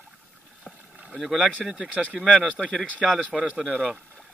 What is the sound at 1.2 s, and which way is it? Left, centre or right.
Speech, centre.